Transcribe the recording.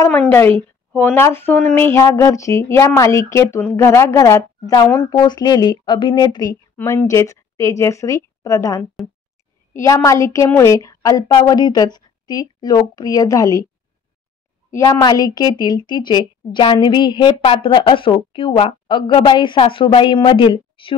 मंडळी, होणार सून मी ह्या घरची या मालिकेतून घराघरात जाऊन पोहोचलेली अभिनेत्री म्हणजेच तेजश्री प्रधान. या मालिकेमुळे अल्पावधीतच ती लोकप्रिय झाली. या मालिकेतील तिचे जान्हवी हे पात्र असो किंवा अग्गबाई सासूबाईमधील.